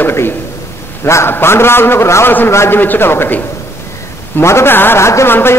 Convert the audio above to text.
ఒకటి, పాండురాజునకు రావాల్సిన రాజ్యం ఇచ్చుట ఒకటి. మొదట రాజ్యం అంతయు.